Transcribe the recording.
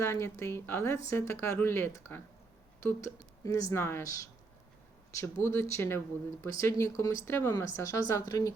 Зайнятий, але це така рулетка. Тут не знаєш, чи будуть, чи не будуть. Бо сьогодні комусь треба масаж, а завтра.